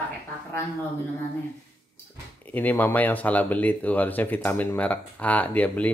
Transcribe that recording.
Pakai takaran kalau minumannya. Ini mama yang salah beli tuh, harusnya vitamin merek A, dia beli.